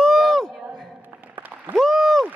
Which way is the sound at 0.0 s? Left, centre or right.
Centre.